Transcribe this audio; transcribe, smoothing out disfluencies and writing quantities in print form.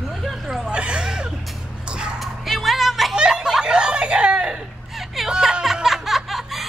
Gonna throw up. It went up my Why did you do that again? It went.